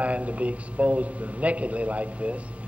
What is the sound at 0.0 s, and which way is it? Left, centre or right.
A man's voice, right.